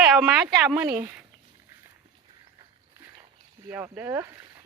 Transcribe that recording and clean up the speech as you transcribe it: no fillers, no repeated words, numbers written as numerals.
เอามาจ้ามื้อนี้ เดี๋ยวเด้อ